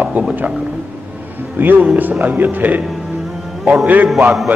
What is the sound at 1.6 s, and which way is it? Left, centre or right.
A man's voice, right.